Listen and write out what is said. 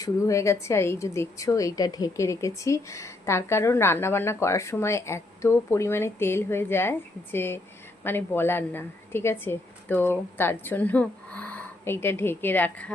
শুরু হয়ে গেছে। আর এই যে দেখছো এইটা ঢেকে রেখেছি, তার কারণ রান্না বান্না করার সময় এত পরিমাণে তেল হয়ে যায় যে মানে বলার না, ঠিক আছে? তো তার জন্য এইটা ঢেকে রাখা।